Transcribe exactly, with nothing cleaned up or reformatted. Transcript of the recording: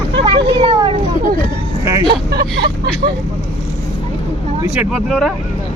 రిషి ఎటు పోతున్నావురా?